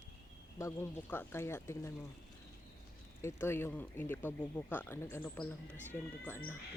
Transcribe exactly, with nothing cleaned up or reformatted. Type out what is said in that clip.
Bagong buka kaya tingnan mo. Ito yung hindi pa bubuka, nag-ano pa lang, yan buka na.